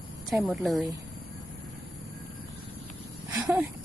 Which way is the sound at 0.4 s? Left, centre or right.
Centre.